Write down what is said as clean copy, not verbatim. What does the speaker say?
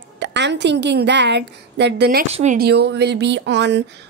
I'm thinking that the next video will be on